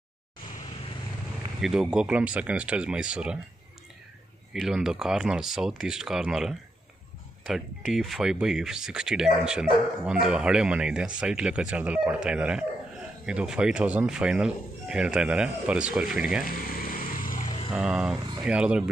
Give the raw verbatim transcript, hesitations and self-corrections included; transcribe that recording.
ಇದು Gokulam second stage, Mysuru. ಇಲ್ಲೊಂದು corner, south east corner, thirty five by sixty dimension ಒಂದು ಹಳೆ ಮನೆ ಇದೆ. ಸೈಟ್ ಲೆಕ್ಕಾಚಾರದಲ್ಲಿ ಕೊಡ್ತಾ ಇದ್ದಾರೆ. ಇದು five thousand final ಹೇಳ್ತಾ ಇದ್ದಾರೆ ಪರ್ ಸ್ಕ್ವೇರ್ ಫೀಟ್ಗೆ. ಯಾರಾದರೂ.